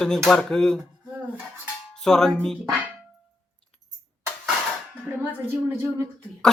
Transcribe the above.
एक बारक स्वरांनी. इकडे माझा जीव न जीव निघतोय.